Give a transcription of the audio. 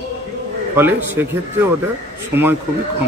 ফলে সেক্ষেত্রে ওদের সময় খুবই কম।